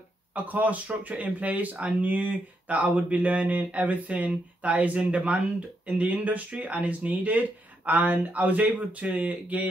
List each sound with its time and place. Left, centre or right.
0.3 s speech: right